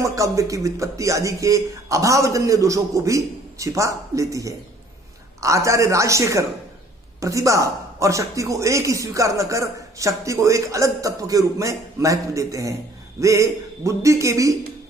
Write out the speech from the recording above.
काव्य की व्युत्पत्ति आदि के अभावजन्य दोषों को भी छिपा लेती है। आचार्य राजशेखर प्रतिभा और शक्ति को एक ही स्वीकार न कर शक्ति को एक अलग तत्व के रूप में महत्व देते हैं। वे बुद्धि के भी